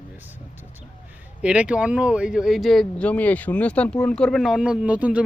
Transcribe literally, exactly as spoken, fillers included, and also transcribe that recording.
বেশ, আচ্ছা আচ্ছা। এটা কি অন্য এই যে এই যে জমি, এই শূন্যস্থান পূরণ করবেন না অন্য নতুন জমি?